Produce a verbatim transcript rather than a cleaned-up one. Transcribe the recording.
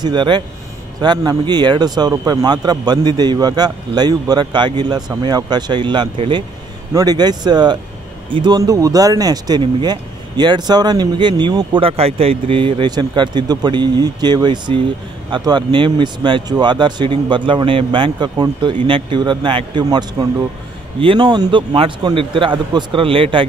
ಇದ್ದಾರೆ, ಸರ್ ನಮಗೆ ಎರಡು ಸಾವಿರ ರೂಪಾಯಿ ಮಾತ್ರ ಬಂದಿದೆ, ಇವಾಗ ಲೈವ್ ಬರೋಕ್ಕಾಗಿಲ್ಲ, ಸಮಯಾವಕಾಶ ಇಲ್ಲ ಅಂಥೇಳಿ. ನೋಡಿ ಗೈಸ್, ಇದು ಒಂದು ಉದಾಹರಣೆ ಅಷ್ಟೇ. ನಿಮಗೆ ಎರಡು ಸಾವಿರ ನಿಮಗೆ ನೀವು ಕೂಡ ಕಾಯ್ತಾ ಇದ್ರಿ, ರೇಷನ್ ಕಾರ್ಡ್ ತಿದ್ದುಪಡಿ, E K Y C ಅಥವಾ name miss match, Aadhaar seeding ಬದಲಾವಣೆ, bank account inactive ಇರೋದನ್ನ ಆ್ಯಕ್ಟಿವ್ ಮಾಡಿಸ್ಕೊಂಡು ಏನೋ ಒಂದು ಮಾಡಿಸ್ಕೊಂಡಿರ್ತೀರ, ಅದಕ್ಕೋಸ್ಕರ ಲೇಟಾಗಿ.